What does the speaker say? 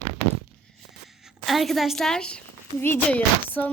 Arkadaşlar, videoyu son.